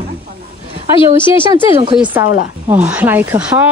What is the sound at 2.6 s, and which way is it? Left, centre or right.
A woman's voice, centre.